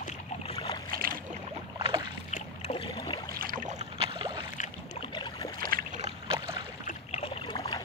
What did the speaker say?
(no speech)